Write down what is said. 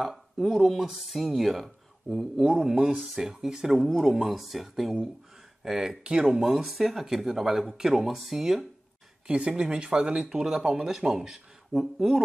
Uromancia, o Uromancer. O que seria o Uromancer? Tem o Quiromancer, aquele que trabalha com quiromancia, que simplesmente faz a leitura da palma das mãos. O